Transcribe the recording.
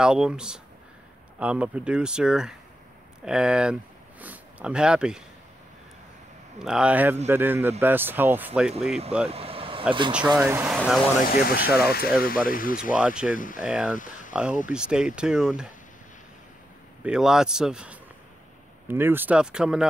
Albums. I'm a producer and I'm happy. I haven't been in the best health lately, but I've been trying, and I want to give a shout out to everybody who's watching, and I hope you stay tuned. Be lots of new stuff coming up.